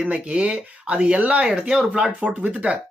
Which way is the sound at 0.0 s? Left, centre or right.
Right.